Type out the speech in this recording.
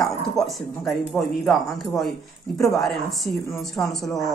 Poi se magari voi vi va anche voi di provare, non si fanno solo.